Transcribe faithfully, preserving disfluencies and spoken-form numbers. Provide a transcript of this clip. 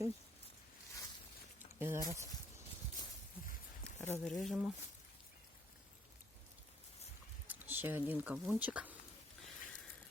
І зараз розріжемо ще один кавунчик.